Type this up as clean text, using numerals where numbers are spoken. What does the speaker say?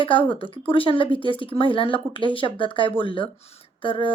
काय होतं की पुरुषांना भीती असते की महिलांना कुठल्याही शब्दात काय बोललं तर.